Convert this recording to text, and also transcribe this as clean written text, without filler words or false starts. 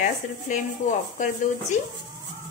ଗ୍ୟାସ୍ର ଫ୍ଲେମ୍କୁ ଅଫ୍ କରିଦେଉଛି।